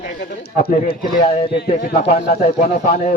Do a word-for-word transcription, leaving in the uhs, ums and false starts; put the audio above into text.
अपने रेड के लिए आए हैं। देखते हैं कितना पॉइंट लाता है, बोनस आने।